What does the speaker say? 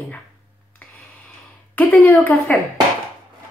¿Qué he tenido que hacer?